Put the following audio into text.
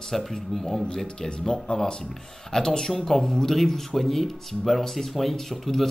Ça plus boomerang, vous êtes quasiment invincible. Attention, quand vous voudrez vous soigner, si vous balancez soin X sur toute votre